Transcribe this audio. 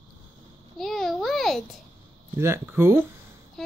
Yeah, wood. Is that cool?